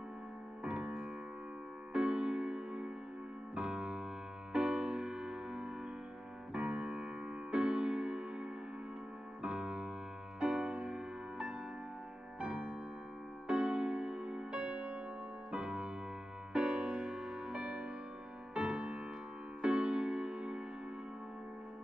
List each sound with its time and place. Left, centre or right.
0.7 s music: right
9.4 s piano: right
10.4 s music: right